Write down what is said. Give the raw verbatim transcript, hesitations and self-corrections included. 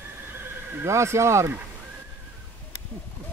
Ugasi alarm.